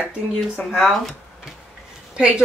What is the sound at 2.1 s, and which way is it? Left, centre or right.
Speech, centre.